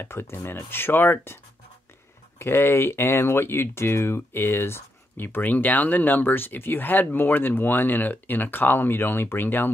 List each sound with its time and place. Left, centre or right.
0.0 s speech: left